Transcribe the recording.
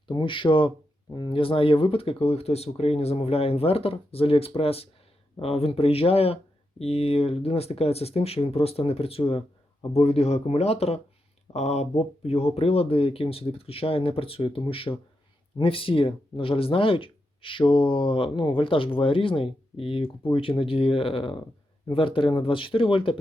Тому що я знаю, є випадки, коли хтось в Україні замовляє інвертор з AliExpress, він приїжджає, і людина стикається з тим, що він просто не працює або від його акумулятора, або його прилади, які він сюди підключає, не працюють. Тому що не всі, на жаль, знають, що, ну, вольтаж буває різний, і купують іноді інвертори на 24 вольта.